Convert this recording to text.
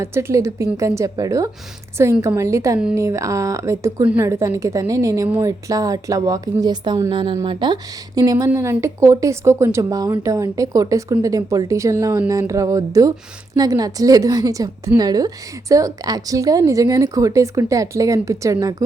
నచ్చట్లేదు పింక్ అని చెప్పాడు. సో ఇంకా మళ్ళీ తనని వెతుక్కుంటున్నాడు తనకి తనే. నేనేమో ఇట్లా అట్లా వాకింగ్ చేస్తూ ఉన్నాను అనమాట. నేనేమన్నానంటే కోట్ వేసుకో కొంచెం బాగుంటావు అంటే, కోట్ వేసుకుంటే నేను పొలిటీషియన్లా ఉన్నాను రా, వద్దు నాకు నచ్చలేదు అని చెప్తున్నాడు. సో యాక్చువల్గా నిజంగానే కోట్ వేసుకుంటే అట్లే కనిపించాడు నాకు.